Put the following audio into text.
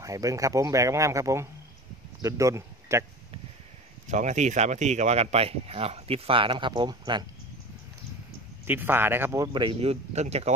ให้เบิ่งครับผม แบบงามๆ ครับผม ดนๆ จัก 2 นาที 3 นาทีก็ว่ากันไป เอา ติดฟ้านำครับผม นั่น ติดฟ้าได้ครับผม บ่ได้อยู่เทิงจักรวาล